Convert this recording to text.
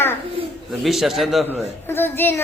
বিশ্বাস নাই তো আপনার? জি।